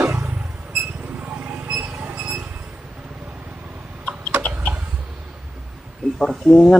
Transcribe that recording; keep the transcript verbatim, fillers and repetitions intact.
Parkingan.